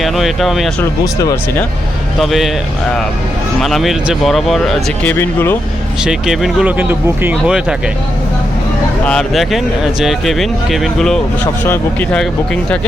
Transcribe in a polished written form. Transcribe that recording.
কেন এটাও আমি আসলে বুঝতে পারছি না। তবে মানামির যে বরাবর যে কেবিনগুলো, সেই কেবিনগুলো কিন্তু বুকিং হয়ে থাকে। আর দেখেন যে কেবিনগুলো সবসময় বুকিং থাকে।